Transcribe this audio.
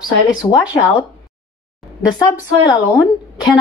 Soil is washed out, the subsoil alone can